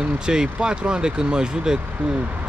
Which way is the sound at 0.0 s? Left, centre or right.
Right.